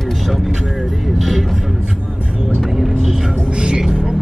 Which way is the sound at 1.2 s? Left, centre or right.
Centre.